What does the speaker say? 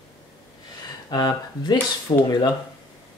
This formula